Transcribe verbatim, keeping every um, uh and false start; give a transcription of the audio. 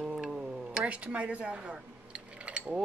Fresh tomatoes out of the garden.